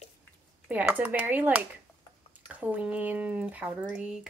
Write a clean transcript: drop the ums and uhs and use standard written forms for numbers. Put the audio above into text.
But yeah, it's a very like clean, powdery